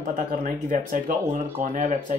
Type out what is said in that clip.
पता करना है कि वेबसाइट का ओनर कौन है, वेबसाइट।